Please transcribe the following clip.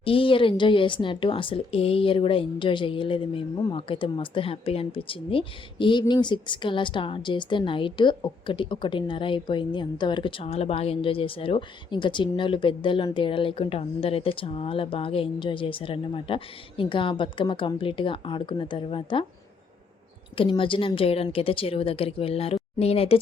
ఈ year enjoy చేసినట్టు అసలు ఏ ఇయర్ కూడా ఎంజాయ్ చేయలేదు మేము. మాకైతే మస్తు హ్యాపీగా అనిపించింది. ఈవినింగ్ 6 కల్లా స్టార్ట్ చేస్తే నైట్ 1, 1:30 అయిపోయింది. అంతవరకు చాలా బాగా ఎంజాయ్ చేశారు. ఇంకా చిన్నోళ్ళు పెద్దోళ్ళు అని తేడా లేకుండా అందరైతే చాలా బాగా ఎంజాయ్ చేశారన్నమాట. ఇంకా బతుకమ్మ కంప్లీట్గా ఆడుకున్న తర్వాత ఇంకా నిమజ్జనం చేయడానికి అయితే చెరువు దగ్గరికి వెళ్ళారు. నేనైతే.